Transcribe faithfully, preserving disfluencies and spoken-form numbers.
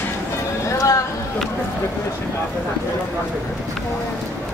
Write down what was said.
Merhaba.